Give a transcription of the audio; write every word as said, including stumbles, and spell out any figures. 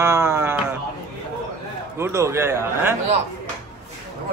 हाँ, गुड हो गया यार, हैं?